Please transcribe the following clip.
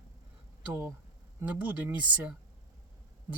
То не буде місця.